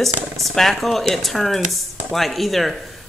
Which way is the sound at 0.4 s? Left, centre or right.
Centre.